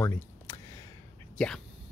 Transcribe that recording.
Horny. Yeah.